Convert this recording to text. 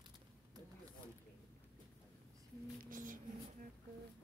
Let's use one team.